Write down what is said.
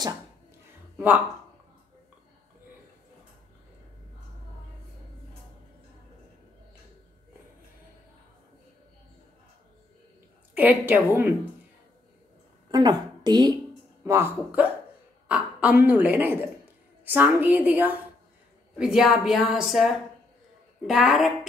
വ. ഏറ്റവും കണ്ടോ, ടി വാഹുക്ക് അന്നുള്ളതിന് ഇത്. സാങ്കേതിക വിദ്യാഭ്യാസ ഡയറക്ടർ.